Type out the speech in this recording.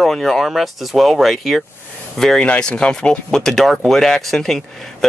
On your armrest as well, right here. Very nice and comfortable with the dark wood accenting.